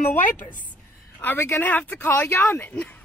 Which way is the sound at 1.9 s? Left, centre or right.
Left.